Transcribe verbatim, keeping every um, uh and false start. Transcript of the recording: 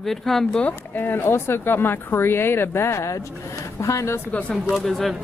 VidCon book and also got my creator badge. Behind us we've got some vloggers over.